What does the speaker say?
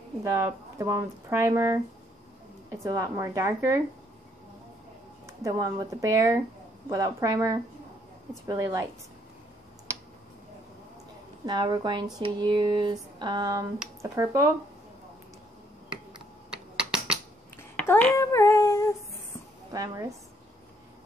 The one with the primer, it's a lot more darker. The one with the bare, without primer, it's really light. Now we're going to use the purple. Glamorous! Glamorous.